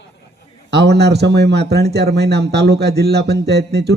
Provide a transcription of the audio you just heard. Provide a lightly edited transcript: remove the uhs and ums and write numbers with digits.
આવનાર સમયમાં 3-4 મહિનામાં તાલુકા જિલ્લા પંચાયતની.